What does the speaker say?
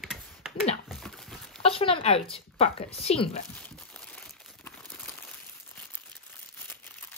Nou, als we hem uitpakken, zien we.